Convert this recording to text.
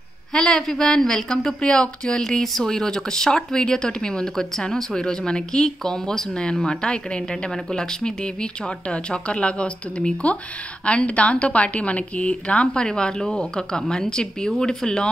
Hello everyone, welcome to Priya ok jewellery. So ఈరోజు ఒక short video తోటి మీ ముందుకు వచ్చాను. సో ఈరోజు మనకి కాంబోస్ ఉన్నాయన్నమాట. ఇక్కడ ఏంటంటే మనకు లక్ష్మీదేవి చాకర్ లాగా వస్తుంది మీకు. అండ్ దాంతోపాటు మనకి రామ్ పరివార్లో ఒక మంచి బ్యూటిఫుల్.